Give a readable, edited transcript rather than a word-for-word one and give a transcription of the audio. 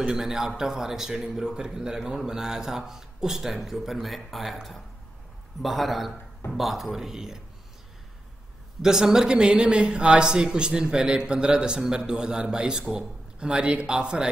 जो मैंने octa forex trading broker के अंदर अकाउंट बनाया था उस टाइम के ऊपर मैं आया था। बहरहाल बात हो रही है दिसंबर के महीने में, आज से कुछ दिन पहले 15 दिसंबर 2022 को हमारी एक ऑफ़र आई।